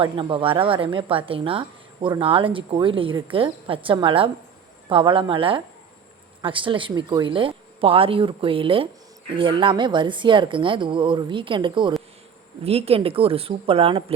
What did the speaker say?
நம்ம வர வரமே பார்த்திங்கன்னா ஒரு 4-5 கோயில் இருக்குது. பச்சைமலை, பவளமலை, அஷ்டலட்சுமி கோயில், பாரியூர் கோயில், இது எல்லாமே வரிசையாக இருக்குங்க. இது ஒரு வீக்கெண்டுக்கு ஒரு சூப்பரான பிளேஸ்.